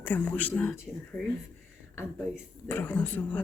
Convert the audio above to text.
Можна прогнозувати.